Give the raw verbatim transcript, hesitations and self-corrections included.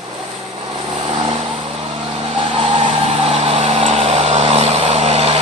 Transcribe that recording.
(no speech)